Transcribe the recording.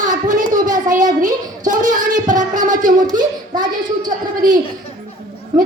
आठवणीत उभ्या सह्याद्री, शौर्य आणि पराक्रमाची मूर्ती राजे शिव छत्रपती.